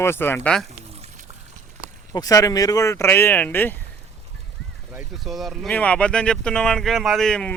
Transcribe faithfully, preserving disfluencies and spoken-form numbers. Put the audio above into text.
వస్తుందంట. ఒకసారి మీరు కూడా ట్రై చేయండి. రైతు సోదరులు. మేము అబద్ధం చెప్తున్నాం అనుకే మాది.